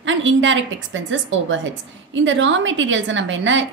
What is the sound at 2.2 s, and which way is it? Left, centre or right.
A woman's voice, right.